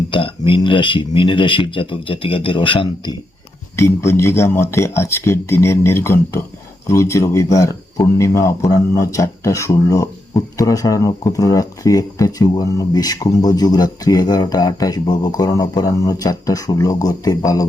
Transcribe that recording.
চিন্তা। মীন রাশি। মীন রাশির জাতক জাতিকাদের অশান্তি। দিনপঞ্জিকা মতে আজকের দিনের নির্ঘণ্ট। রোজ রবিবার, পূর্ণিমা অপরাহ্ন 4টা 16, উত্তরাষাঢ়া নক্ষত্র রাত্রি 1টা 54, বিষকুম্ভ যোগ রাত্রি 11টা 28, ভবকরণ অপরাহ্ন 4টা 16 গতে। ভালো।